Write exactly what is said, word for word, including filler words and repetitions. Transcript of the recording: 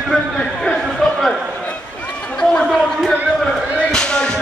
twintig, Chris Verstappen. Vervolgens door hier nummer negenenvijftig.